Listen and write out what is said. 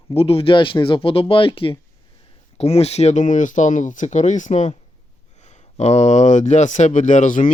Буду вдячний за вподобайки. Комусь, я думаю, стане це корисно. Для себе, для розуміння.